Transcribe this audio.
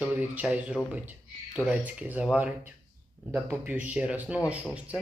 Чоловік чай зробить, турецький заварить. Да поп'ю ще раз. Ну, а що ж, це?